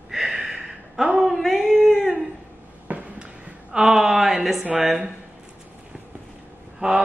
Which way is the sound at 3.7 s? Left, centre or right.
Centre.